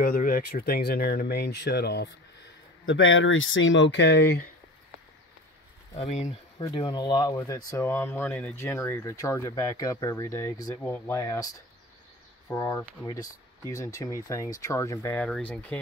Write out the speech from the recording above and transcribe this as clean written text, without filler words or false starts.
Other extra things in there in the main shutoff. The batteries seem okay. I mean, we're doing a lot with it, so I'm running a generator to charge it back up every day because it won't last for our, we just using too many things, charging batteries and